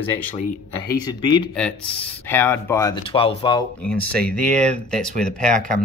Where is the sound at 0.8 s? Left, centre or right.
Centre.